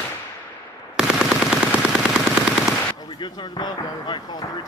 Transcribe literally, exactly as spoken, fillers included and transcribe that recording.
Are we good, Sergeant Bell? All right, call three.